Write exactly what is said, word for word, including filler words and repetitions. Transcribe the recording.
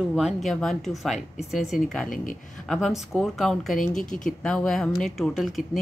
One या one two five इस तरह से निकालेंगे। अब हम स्कोर काउंट करेंगे कि कितना हुआ है, हमने टोटल कितने।